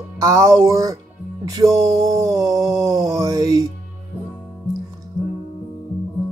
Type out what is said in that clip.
Our joy.